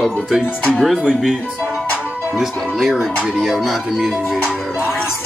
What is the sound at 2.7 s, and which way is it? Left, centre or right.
Music, centre.